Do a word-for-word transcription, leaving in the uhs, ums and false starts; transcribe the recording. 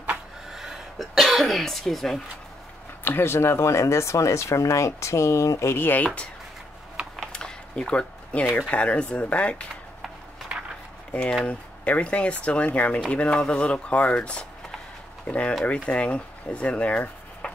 Excuse me. Here's another one, and this one is from nineteen eighty-eight. You've got, you know, your patterns in the back, and everything is still in here. I mean, even all the little cards, you know, everything is in there.